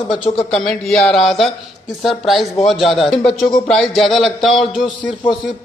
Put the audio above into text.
बच्चों का कमेंट ये आ रहा था कि सर प्राइस बहुत ज़्यादा है। इन बच्चों को प्राइस ज़्यादा लगता है और जो सिर्फ और सिर्फ